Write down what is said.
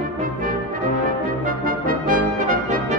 (no speech)